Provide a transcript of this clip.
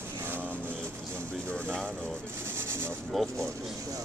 If he's going to be here or not, or from both parties.